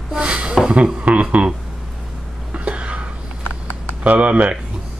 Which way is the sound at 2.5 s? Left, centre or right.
Right.